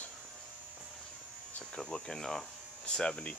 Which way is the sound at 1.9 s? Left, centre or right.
Centre.